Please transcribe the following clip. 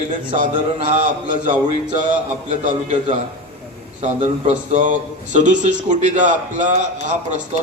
साधारण हा आपला जावळीचा, आपल्या तालुक्याचा साधारण प्रस्ताव 67 कोटीचा आपला हा प्रस्ताव.